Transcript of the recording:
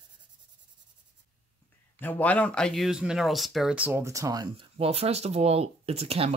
Now, why don't I use mineral spirits all the time? Well, first of all, it's a chemical.